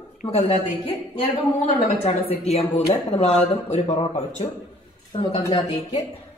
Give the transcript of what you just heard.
നമുക്കതിനകത്തേക്ക് ഞാനിപ്പോൾ മൂന്നെണ്ണം വെച്ചാണ് സെറ്റ് ചെയ്യാൻ പോകുന്നത്. അപ്പം നമ്മൾ ആദ്യം ഒരു പൊറോട്ട വെച്ചു. നമുക്കതിനകത്തേക്ക്